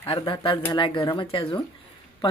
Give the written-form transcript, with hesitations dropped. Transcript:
अर्धा तास झाला, गरमच आहे अजून.